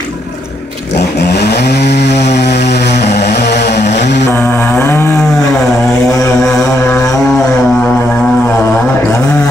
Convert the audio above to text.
(no speech)